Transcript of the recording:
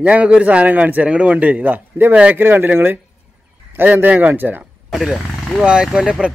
ഞങ്ങൾക്കൊരു സാധനം കാണിച്ചു തരാം, ഇങ്ങോട്ട് കൊണ്ടുവരും. ഇതാ എന്റെ ബാക്കിൽ കണ്ടില്ലേ നിങ്ങൾ? അതെന്താ ഞാൻ കാണിച്ചു തരാം. കണ്ടില്ലേ ഈ വായക്കോലിന്റെ?